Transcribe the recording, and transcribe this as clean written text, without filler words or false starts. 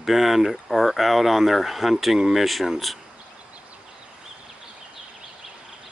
Bend are out on their hunting missions.